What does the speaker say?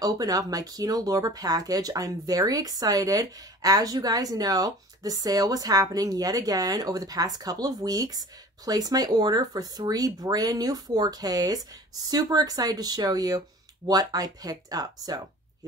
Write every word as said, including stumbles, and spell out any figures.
Open up my Kino Lorber package. I'm very excited. As you guys know, the sale was happening yet again over the past couple of weeks. Placed my order for three brand new four Ks. Super excited to show you what I picked up. So